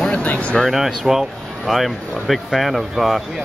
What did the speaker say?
Very nice. Well, I am a big fan of